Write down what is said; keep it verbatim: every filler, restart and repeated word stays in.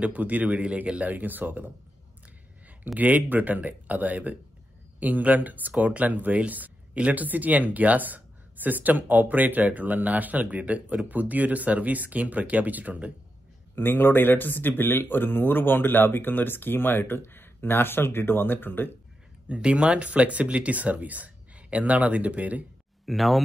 പുതിയൊരു വീഡിയോയിലേക്ക് എല്ലാവർക്കും സ്വാഗതം. ഗ്രേറ്റ് ബ്രിട്ടന്റെ, അതായത് England, Scotland, Wales electricity and gas system operator ആയിട്ടുള്ള നാഷണൽ ഗ്രിഡ് ഒരു പുതിയൊരു സർവീസ് സ്കീം പ്രഖ്യാപിച്ചിട്ടുണ്ട്. നിങ്ങളുടെ ഇലക്ട്രിസിറ്റി ബില്ലിൽ ഒരു നൂറ് പൗണ്ട് ലാഭിക്കുന്ന ഒരു സ്കീമായിട്ട് നാഷണൽ ഗ്രിഡ് വന്നിട്ടുണ്ട്. Demand flexibility service എന്നാണ് അതിന്റെ പേര്. നവംബർ.